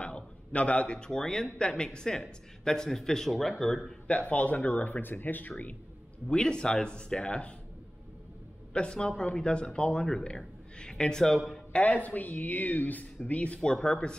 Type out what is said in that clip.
Now, valedictorian, that makes sense. That's an official record that falls under reference in history. We decided as a staff, Best Smile probably doesn't fall under there. And so as we used these four purposes,